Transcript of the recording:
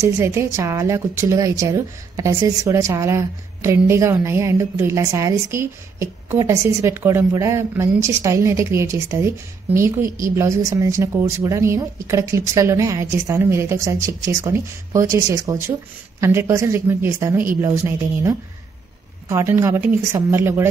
Tassels అయితే చాలా కుచ్చులుగా ఇచ్చారు. ఆ టసిల్స్ కూడా చాలా ట్రెండీగా ఉన్నాయి. అండ్ ఇప్పుడు ఇలా శారీస్కి ఎక్కువ టసిల్స్ పెట్టుకోవడం కూడా మంచి స్టైల్ని అయితే క్రియేట్ చేస్తుంది. మీకు ఈ బ్లౌజ్కి సంబంధించిన కోడ్స్ కూడా నేను ఇక్కడ క్లిప్స్లలోనే యాడ్ చేస్తాను. మీరైతే ఒకసారి చెక్ చేసుకొని పర్చేస్ చేసుకోవచ్చు. 100% రికమెండ్ చేస్తాను ఈ బ్లౌజ్ని అయితే నేను. కాటన్ కాబట్టి మీకు సమ్మర్లో కూడా.